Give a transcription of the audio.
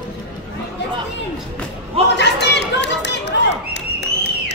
Go, Justin! Go, Justin! Go!